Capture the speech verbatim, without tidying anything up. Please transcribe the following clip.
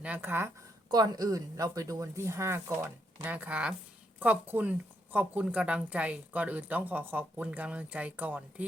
นะคะ ก่อนอื่นเราไปดูวันที่ ห้า ก่อนนะคะ ขอบคุณขอบคุณกำลังใจ ก่อนอื่นต้องขอขอบคุณกำลังใจก่อนที่